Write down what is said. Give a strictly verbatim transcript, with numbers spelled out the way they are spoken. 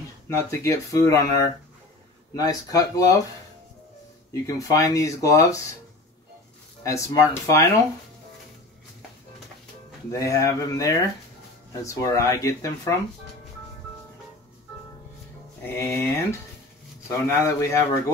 Not to get food on our nice cut glove. You can find these gloves at Smart and Final. They have them there. That's where I get them from. And so now that we have our gloves,